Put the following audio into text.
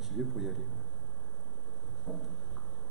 Motivé pour y aller.